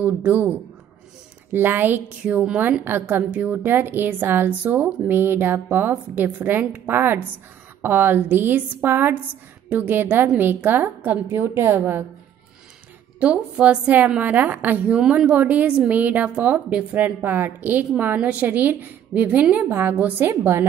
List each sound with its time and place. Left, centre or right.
0.0 s a woman's voice: right
13.2 s a woman's voice: centre
15.0 s a woman's voice: centre; by 20.6 s right